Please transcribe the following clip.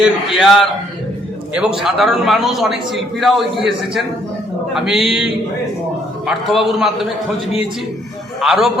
Care এবং সাধারণ মানুষ, অনেক শিল্পীরাও এগিয়ে এসেছেন। আমি পার্থবাবুর মাধ্যমে খোঁজ নিয়েছি, আরও।